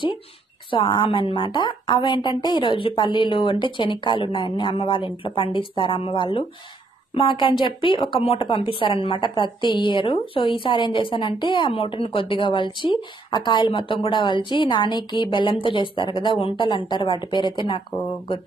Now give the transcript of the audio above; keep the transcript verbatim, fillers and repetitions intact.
So ఆమె అనమాట. అవేంటంటే ఈరోజు పల్లీలు అంటే శనక్కాయలు ఉన్నాయన్నీ అమ్మ వాళ్ళ ఇంట్లో పండిస్తారు అమ్మ వాళ్ళు, మాకని చెప్పి ఒక మూట పంపిస్తారనమాట ప్రతి ఇయర్. సో ఈసారి ఏం చేశానంటే ఆ మూటను కొద్దిగా వలిచి ఆ కాయలు మొత్తం కూడా వలిచి నానికి బెల్లంతో చేస్తారు కదా ఉంటలు అంటారు, వాటి పేరైతే నాకు గుర్తు.